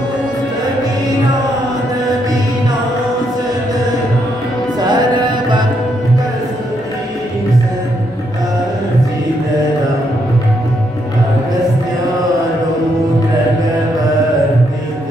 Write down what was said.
Agastyanugrahavartita.